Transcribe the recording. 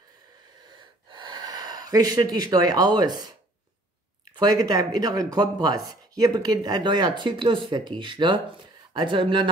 Richte dich neu aus. Folge deinem inneren Kompass. Hier beginnt ein neuer Zyklus für dich, ne? Also im